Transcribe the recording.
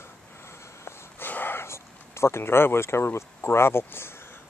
Fucking driveway's covered with gravel.